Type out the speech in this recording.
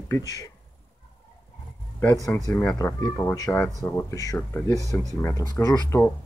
Кирпич 5 сантиметров и получается вот еще 5-10 сантиметров. Скажу, что